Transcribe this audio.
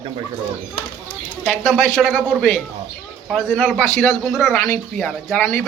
একদম 2200 টাকা। একদম 2200 টাকা পড়বে। হ্যাঁ। অরিজিনাল বাসিরাজ বন্ধুরা, রানিং পিয়ার যারা নিবে।